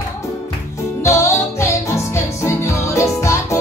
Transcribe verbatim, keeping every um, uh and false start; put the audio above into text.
No temas que el Señor está.